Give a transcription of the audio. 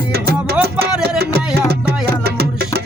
হব পারের নাইয়া দয়াল মুর্শিদ।